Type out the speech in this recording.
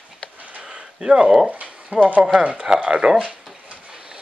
Ja, vad har hänt här då?